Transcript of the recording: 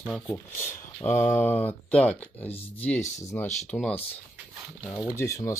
Чесноку. Так, здесь, значит, у нас, вот здесь у нас.